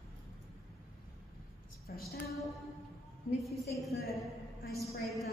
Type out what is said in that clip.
It's brushed out. And if you think that I sprayed